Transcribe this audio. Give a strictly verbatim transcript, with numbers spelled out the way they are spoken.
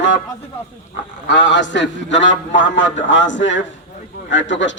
আসিফ, জনাব মোহাম্মদ আসিফ, একটু কষ্ট।